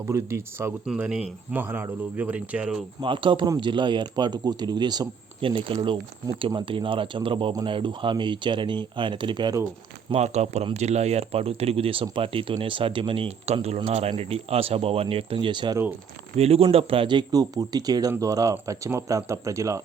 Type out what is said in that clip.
అభివృద్ధి సాగుతుందని మహానాడులో వివరించారు. మార్కాపురం జిల్లా ఏర్పాటుకు తెలుగుదేశం ఎన్నికలలో ముఖ్యమంత్రి నారా చంద్రబాబు నాయుడు హామీ ఇచ్చారని ఆయన తెలిపారు. మార్కాపురం జిల్లా ఏర్పాటు తెలుగుదేశం పార్టీతోనే సాధ్యమని కందుల నారాయణ రెడ్డి ఆశాభావాన్ని వ్యక్తం చేశారు. వెలుగొండ ప్రాజెక్టు పూర్తి చేయడం ద్వారా పశ్చిమ ప్రాంత ప్రజల